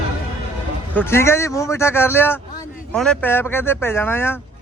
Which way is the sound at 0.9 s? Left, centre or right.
Centre.